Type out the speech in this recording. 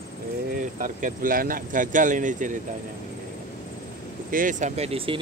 Target belanak gagal ini ceritanya. Oke, sampai di sini.